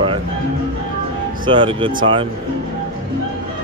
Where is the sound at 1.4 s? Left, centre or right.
Centre.